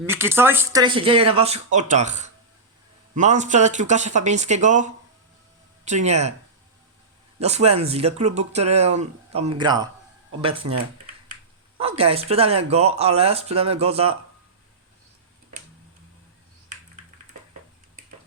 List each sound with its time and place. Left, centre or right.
0.0 s speech: centre
7.4 s speech: centre
11.8 s speech: centre